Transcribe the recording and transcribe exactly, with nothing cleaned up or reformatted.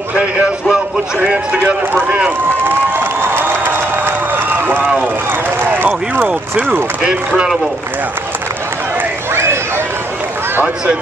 K as well. Put your hands together for him. Wow. Oh, he rolled two. Incredible. Yeah. I'd say.